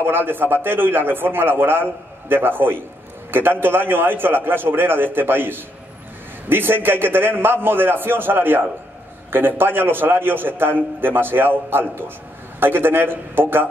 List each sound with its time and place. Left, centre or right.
0.0 s a man's voice: right